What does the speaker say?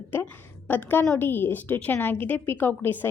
ಪದಕ ನೋಡಿ ಎಷ್ಟು ಚೆನ್ನಾಗಿದೆ, ಪಿಕಾಕ್ ಡಿಸೈನ್.